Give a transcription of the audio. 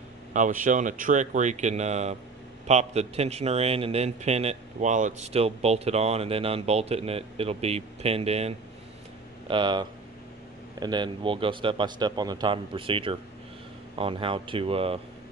I was shown a trick where you can pop the tensioner in and then pin it while it's still bolted on, and then unbolt it and it'll be pinned in. And then we'll go step by step on the timing procedure on how to